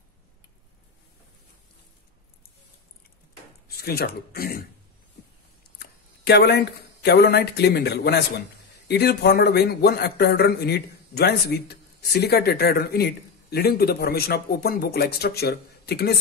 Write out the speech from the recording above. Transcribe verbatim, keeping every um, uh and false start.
Screenshot low. Kaolinite, kaolinite clay mineral one S one. It is formed when one octahedron unit joins with silica tetrahedron unit, leading to the formation of open book-like structure. Thickness.